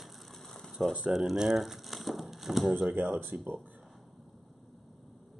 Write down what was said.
Toss that in there. And here's our Galaxy book.